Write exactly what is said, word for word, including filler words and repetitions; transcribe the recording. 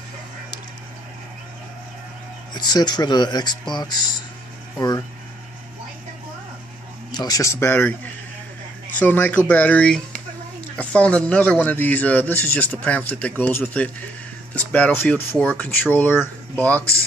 It said for the Xbox, or oh, it's just a battery. So Nyko battery. I found another one of these. Uh, this is just a pamphlet that goes with it. This Battlefield four controller box.